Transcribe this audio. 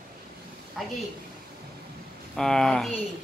Lagi. Ah. Lagi.